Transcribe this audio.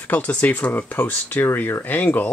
Difficult to see from a posterior angle.